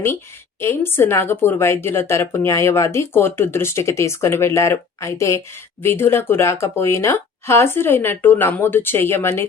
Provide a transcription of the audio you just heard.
AIIMS Nagpur వైద్యుల తరపు న్యాయవాది కోర్టు దృష్టికి తీసుకుని వెళ్లారు. అయితే విధులకు రాకపోయినా హాజరైనట్టు నమోదు చేయమని.